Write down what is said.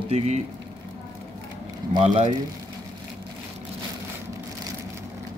मोती की माला ये।